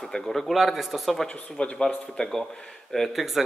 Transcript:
Tego regularnie stosować, usuwać warstwy tych.